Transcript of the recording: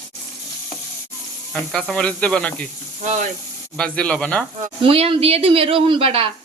এখন কাঁচামরিচ দেবা নাকি? হয়। বাজ দিয়ে লবা না? মুই আন দিয়ে দিম রহুন বাড়া।